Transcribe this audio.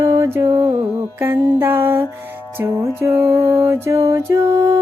ಜೋ ಕಂದ, ಜೋ ಜೋ ಜೋ ಜೋ.